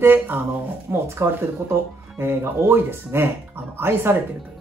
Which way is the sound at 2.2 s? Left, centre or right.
Right.